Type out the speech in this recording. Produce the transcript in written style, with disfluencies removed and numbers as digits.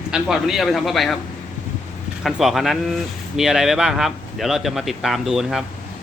อันฟอร์ดวันนี้เอาไปทำผ้าใบครับ คันฟอร์ดคันนั้นมีอะไรไปบ้างครับ เดี๋ยวเราจะมาติดตามดูนะครับ